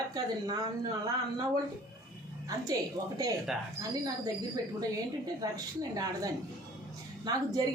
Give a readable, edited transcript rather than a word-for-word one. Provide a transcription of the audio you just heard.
కాదు, నన్ను అలా అన్న వాళ్ళకి అంతే ఒకటే అని నాకు దగ్గర పెట్టుకుంటా. ఏంటంటే రక్షణ అండి ఆడదానికి. నాకు జరిగి.